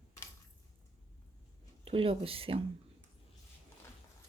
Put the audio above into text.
돌려보세요.